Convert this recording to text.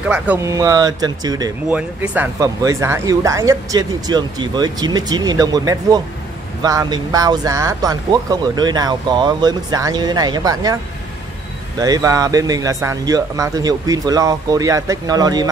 Các bạn không chần chừ để mua những cái sản phẩm với giá ưu đãi nhất trên thị trường chỉ với 99.000 đồng một mét vuông. Và mình bao giá toàn quốc, không ở nơi nào có với mức giá như thế này nhé các bạn nhé. Đấy, và bên mình là sàn nhựa mang thương hiệu Queenfloor Korea Technology.